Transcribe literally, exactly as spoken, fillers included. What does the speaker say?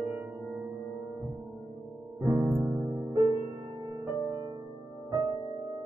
(no speech)